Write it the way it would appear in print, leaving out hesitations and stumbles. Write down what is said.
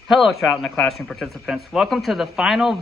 Hello, Trout in the Classroom participants. Welcome to the final